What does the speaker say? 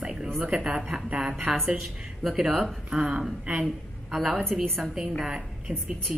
Likely. Look at that passage, look it up, and allow it to be something that can speak to